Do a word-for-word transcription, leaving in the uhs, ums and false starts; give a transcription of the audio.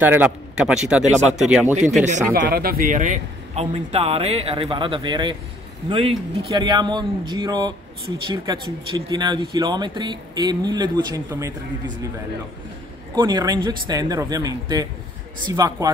La capacità della batteria, molto interessante. Arrivare ad avere, aumentare, arrivare ad avere, noi dichiariamo un giro sui circa un centinaio di chilometri e milleduecento metri di dislivello. Con il range extender ovviamente si va quasi.